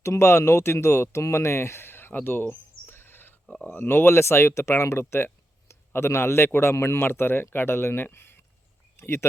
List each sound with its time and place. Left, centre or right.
0.0 s speech: left
3.4 s speech: centre
3.8 s speech: left